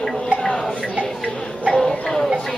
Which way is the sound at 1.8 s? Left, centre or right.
Centre.